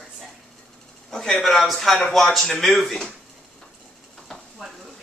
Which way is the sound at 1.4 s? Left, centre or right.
Centre.